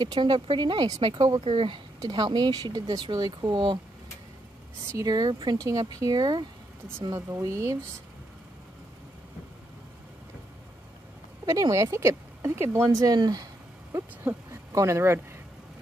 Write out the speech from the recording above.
It turned out pretty nice. My coworker did help me. She did this really cool cedar printing up here. Did some of the leaves. But anyway, I think it blends in. Oops, going in the road.